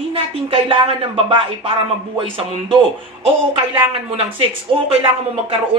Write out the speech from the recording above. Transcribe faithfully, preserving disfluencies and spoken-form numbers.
Hindi natin kailangan ng babae para mabuhay sa mundo. Oo, kailangan mo ng sex. Oo, kailangan mo magkaroon.